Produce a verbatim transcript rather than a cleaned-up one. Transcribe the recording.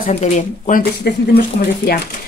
Bastante bien, cuarenta y siete céntimos, como decía.